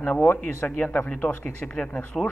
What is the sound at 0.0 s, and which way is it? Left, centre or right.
Speech, left.